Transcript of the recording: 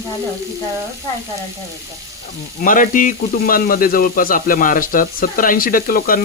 झालं की तव्यावर फ्राय करायला ठेवायचं. मराठी कुटुंबांमध्ये जवळपास आपल्या महाराष्ट्रात 70-80% लोकांना.